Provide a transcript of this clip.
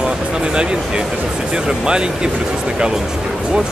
Основные новинки — это все те же маленькие блютусные колоночки. Вот.